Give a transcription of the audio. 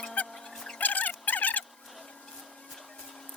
(no speech)